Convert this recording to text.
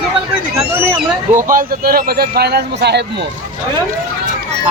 ગોપાલ જતો રહ્યો બજાજ ફાઇનાન્સમાં સાહેબમાં.